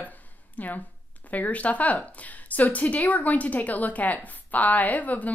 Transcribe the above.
You know, figure stuff out. So today we're going to take a look at 5 of the